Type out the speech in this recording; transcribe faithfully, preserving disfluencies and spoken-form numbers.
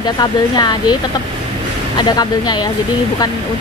Ada kabelnya, jadi tetap ada kabelnya ya. Jadi bukan.